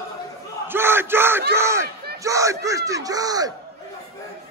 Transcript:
Drive, drive, drive! Drive, Christian, drive!